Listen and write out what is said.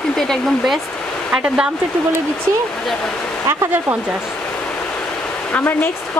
কিন্তু এটা একদম বেস্ট। আর এটার দামটা একটু বলে দিচ্ছি, 1050। আমরা নেক্সট।